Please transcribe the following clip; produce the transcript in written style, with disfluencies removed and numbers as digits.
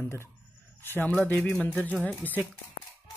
मंदिर, श्यामला देवी मंदिर जो है इसे।